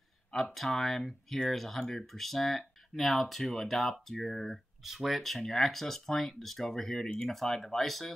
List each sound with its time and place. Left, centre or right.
0.6 s speech: centre